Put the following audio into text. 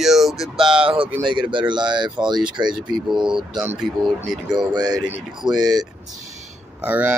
Yo, goodbye. Hope you make it a better life. All these crazy people, dumb people need to go away. They need to quit. All right.